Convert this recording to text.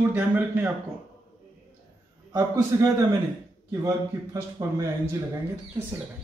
और ध्यान में रखने आपको सिखाया था मैंने कि वर्ब की फर्स्ट फॉर्म में आईएनजी लगाएंगे तो कैसे लगाएंगे।